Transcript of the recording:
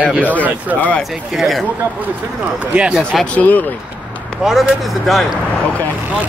All right. Take care. Hook up with the seminar. Yes, absolutely. Part of it is the diet. Okay. Not